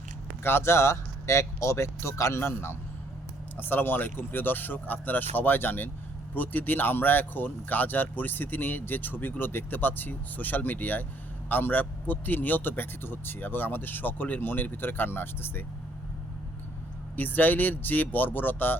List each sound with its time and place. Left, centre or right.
0.4 s speech: left
17.2 s speech: left